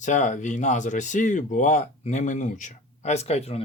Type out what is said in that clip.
Ця війна з Росією була неминуча. А скажуть руни.